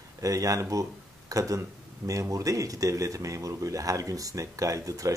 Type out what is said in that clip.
Yani bu kadın memur değil ki, devlet memuru, böyle her gün sinek kaydı, tıraş.